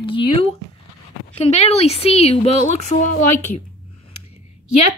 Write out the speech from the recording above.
You? Can barely see you, but it looks a lot like you. Yep,